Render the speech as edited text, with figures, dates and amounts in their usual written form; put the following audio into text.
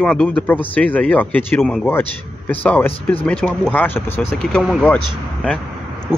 Uma dúvida para vocês aí, ó, que tira o mangote. Pessoal, é simplesmente uma borracha, pessoal. Isso aqui que é um mangote, né? O